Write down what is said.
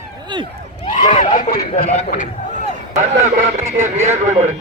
Lock பண்ணிருங்க sir, lock பண்ணிருங்க. அந்த குளம் பிடிஎஸ்.